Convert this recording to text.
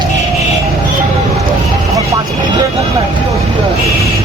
আমার 5 minute break হোক না, কি অসুবিধা আছে?